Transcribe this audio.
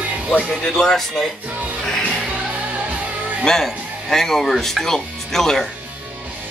Like I did last night. Man, hangover is still there.